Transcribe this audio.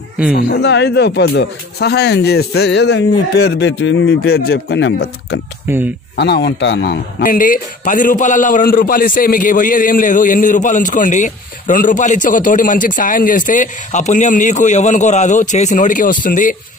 ఏదో 5 10 సహాయం చేస్తే ఏదో మీ పేరు పెట్టి మీ పేరు చెప్పుకొని నేను బతుకుంటా అని ఉంటాను. అండి 10 రూపాయలలో 2 రూపాయలు ఇస్తే మీకు పోయేది ఏం లేదు. 8 రూపాయలు ఉంచుకోండి. 2 రూపాయలు ఇచ్చి ఒక తోటి మంచికి సాయం చేస్తే ఆ పుణ్యం నీకు ఎవరికో రాదు, చేసి నోటికే వస్తుంది.